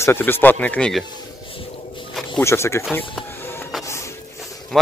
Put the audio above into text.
Кстати, бесплатные книги. Куча всяких книг.